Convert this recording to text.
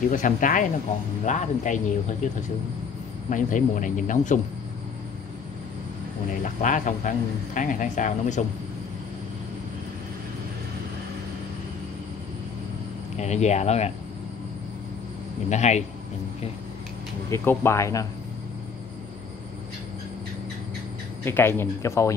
Chỉ có sâm trái nó còn lá trên cây nhiều thôi, chứ thật sự mai chiếu thủy mùa này nhìn nó không sung. Mùa này lặt lá xong khoảng tháng hai tháng sau nó mới sung. Này nó già lắm nè, nhìn nó hay, nhìn cái cốt bài nó, cái cây nhìn cái phôi.